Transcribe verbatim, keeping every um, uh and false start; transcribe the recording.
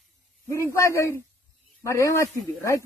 మీరు ఎంక్వైరీ చేయరు. మరి ఏమొచ్చింది రైతు?